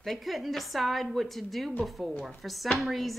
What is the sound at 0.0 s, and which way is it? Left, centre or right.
Speech, centre.